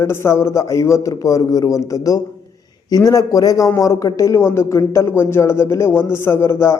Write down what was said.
2050 ರೂಪಾಯಿವರೆಗೂ ಇರುವಂಥದ್ದು. ಇಂದಿನ ಕೊರೆಗಾಂವ್ ಮಾರುಕಟ್ಟೆಯಲ್ಲಿ ಒಂದು ಕ್ವಿಂಟಲ್ ಗೊಂಜಾಳದ ಬೆಲೆ 1000.